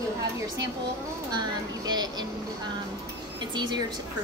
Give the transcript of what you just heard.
You have your sample, you get it in, it's easier for